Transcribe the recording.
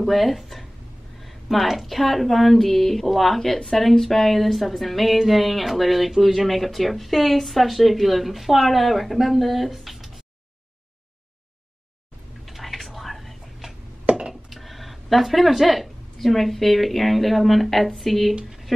With my Kat Von D Lock-It Setting Spray. This stuff is amazing. It literally glues your makeup to your face, especially if you live in Florida. I recommend this. I use a lot of it. That's pretty much it. These are my favorite earrings. I got them on Etsy.